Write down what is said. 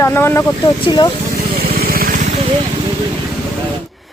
রান্নাবান্না করতে হচ্ছিল।